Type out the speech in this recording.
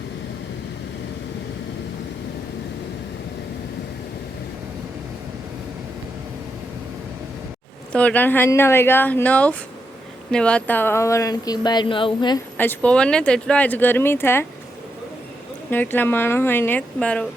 તો અટાણ સાંજના વાગ્યા 9 ને વાતાવરણ કે બહારનું આવું હે. આજ પવન ને તો એટલો આજ ગરમી થાય ને એટલા માણસ હોય ને બાર.